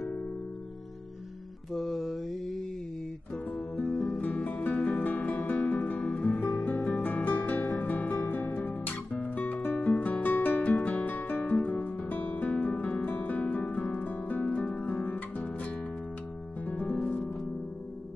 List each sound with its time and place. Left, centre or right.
1.7 s mantra: centre
3.8 s music: centre
4.1 s music: left